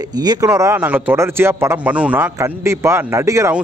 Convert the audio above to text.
இயக்குனராக நாங்கள் தொடர்ச்சியாக படம் பண்ணணும்னா கண்டிப்பாக நடிகராகவும்